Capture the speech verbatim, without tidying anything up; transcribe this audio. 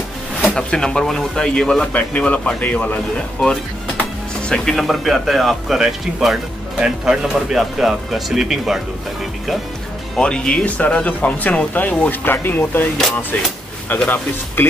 सबसे number one होता है ये वाला बैठने वाला पार्ट है, ये वाला जो है, और सेकंड नंबर पे आता है आपका resting part and third number पे आपका आपका स्लीपिंग पार्ट जो होता है बेबी का। और ये सारा जो फंक्शन होता है वो स्टार्टिंग होता है यहाँ से। अगर आप इस क्लिप।